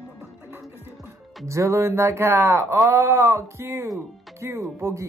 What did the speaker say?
Jello in the car. Oh, Q, Q, Pogi.